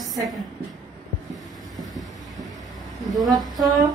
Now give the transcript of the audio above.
Second. দূরত্ব।